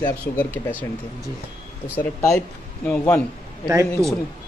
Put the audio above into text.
आप शुगर के पेशेंट थे? जी। तो sir type 1, type 2।